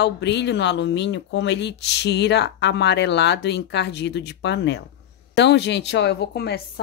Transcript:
O brilho no alumínio, como ele tira amarelado e encardido de panela. Então, gente, ó, eu vou começar.